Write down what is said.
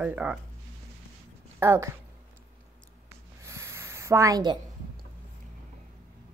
Okay. Find it.